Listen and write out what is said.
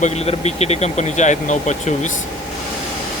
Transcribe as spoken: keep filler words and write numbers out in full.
बघितलं तर बी के टी कंपनीचे आहेत नऊ पाच चोवीस.